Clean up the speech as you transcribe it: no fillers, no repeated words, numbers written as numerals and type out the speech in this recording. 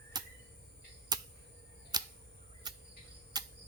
(no speech)